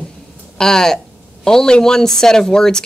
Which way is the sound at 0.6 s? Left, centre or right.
Centre.